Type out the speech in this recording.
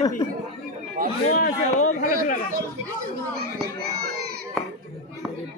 ও আছে, ও ভালো খেলা।